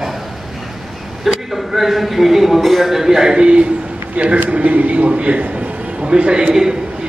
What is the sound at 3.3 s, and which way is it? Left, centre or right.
A man's voice, right.